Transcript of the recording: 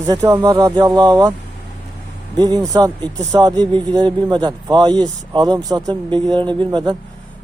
Hazreti Ömer radıyallahu anh, bir insan iktisadi bilgileri bilmeden, faiz, alım satım bilgilerini bilmeden.